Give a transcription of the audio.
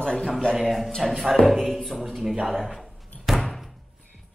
Di cambiare, cioè di fare l'indirizzo multimediale.